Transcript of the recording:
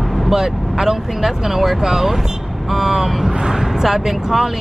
But I don't think that's gonna work out. So I've been calling.